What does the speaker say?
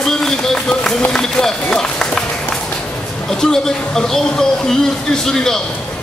Hoe meer jullie geven, hoe meer jullie krijgen. Ja. En toen heb ik een auto gehuurd in Suriname.